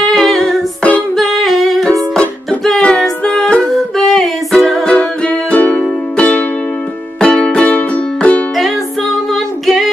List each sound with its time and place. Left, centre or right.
0.0 s music: centre
1.1 s humming: centre
1.9 s music: centre
9.3 s female singing: centre